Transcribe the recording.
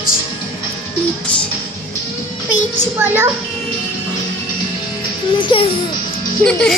Peach, peach বলো।